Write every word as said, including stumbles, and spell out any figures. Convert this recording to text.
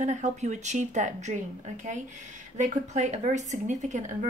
Gonna help you achieve that dream, okay? They could play a very significant and very